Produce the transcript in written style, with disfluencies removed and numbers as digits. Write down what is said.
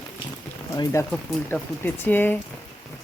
ওই দেখো ফুলটা ফুটেছে।